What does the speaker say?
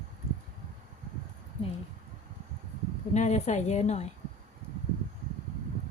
นี่ ทูน่าจะใส่เยอะหน่อย